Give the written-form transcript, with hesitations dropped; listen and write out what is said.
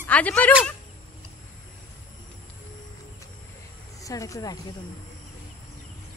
आज परू सड़क पे बैठ गए दोनों।